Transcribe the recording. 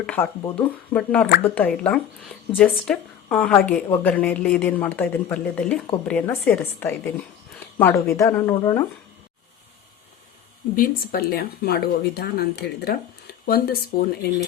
ಹಾಕ್ಬೋದು, ಬಟ್ ನಾನು ರುಬ್ಬುತ್ತಾ ಇಲ್ಲ. ಜಸ್ಟ್ ಹಾಗೆ ಒಗ್ಗರಣೆಯಲ್ಲಿ ಇದೇನು ಮಾಡ್ತಾ ಇದ್ದೀನಿ, ಪಲ್ಯದಲ್ಲಿ ಕೊಬ್ಬರಿಯನ್ನು ಸೇರಿಸ್ತಾ ಇದ್ದೀನಿ. ಮಾಡೋ ವಿಧಾನ ನೋಡೋಣ. ಬೀನ್ಸ್ ಪಲ್ಯ ಮಾಡುವ ವಿಧಾನ ಅಂತ ಹೇಳಿದ್ರೆ, 1 ಸ್ಪೂನ್ ಎಣ್ಣೆ.